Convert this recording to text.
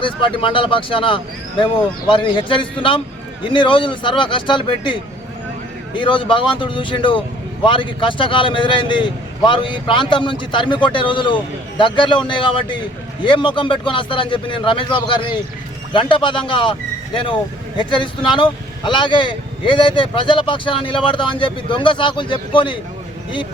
Congress party మండల పక్షాన మేము వారిని హెచ్చరిస్తున్నాం. ఇన్ని రోజులు సర్వ కష్టాలు పెట్టి ఈరోజు భగవంతుడు చూసిండు, వారికి కష్టకాలం ఎదురైంది. వారు ఈ ప్రాంతం నుంచి తరిమి కొట్టే రోజులు దగ్గరలో ఉన్నాయి కాబట్టి ఏం ముఖం పెట్టుకొని వస్తారని చెప్పి నేను రమేష్ బాబు గారిని గంటపదంగా నేను హెచ్చరిస్తున్నాను. అలాగే ఏదైతే ప్రజల పక్షాన నిలబడతామని చెప్పి దొంగ సాకులు చెప్పుకొని ఈ